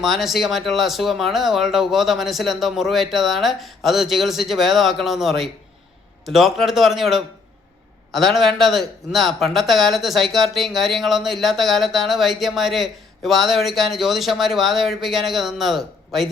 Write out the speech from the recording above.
മാനസികമായിട്ടുള്ള അസുഖമാണ്, അവളുടെ ഉപബോധ മനസ്സിൽ എന്തോ മുറിവേറ്റതാണ്, അത് ചികിത്സിച്ച് ഭേദമാക്കണമെന്ന് പറയും. ഡോക്ടറെ അടുത്ത് പറഞ്ഞു വിടും. അതാണ് വേണ്ടത്. ഇന്ന് പണ്ടത്തെ കാലത്ത് സൈക്കാട്രിയും കാര്യങ്ങളൊന്നും ഇല്ലാത്ത കാലത്താണ് വൈദ്യന്മാർ വാദമൊഴിക്കാൻ, ജ്യോതിഷന്മാർ വാദമൊഴിപ്പിക്കാനൊക്കെ നിന്നത്.